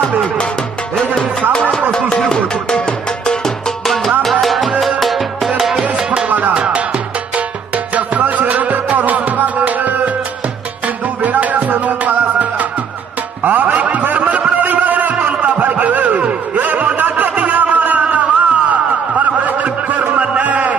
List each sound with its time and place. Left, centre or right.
2.2 s music: centre
6.0 s music: right
6.5 s music: right
7.3 s music: right
11.2 s music: right
14.0 s snicker: right
14.6 s music: right
18.0 s snicker: right